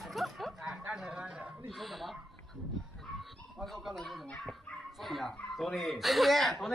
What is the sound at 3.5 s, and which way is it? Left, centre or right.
Speech, centre.